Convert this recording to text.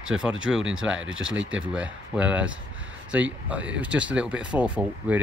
So if I'd have drilled into that, it'd have just leaked everywhere. Whereas, see, it was just a little bit of forethought, really.